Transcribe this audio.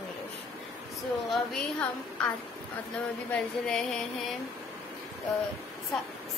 सो अभी हम मतलब अभी बज रहे हैं।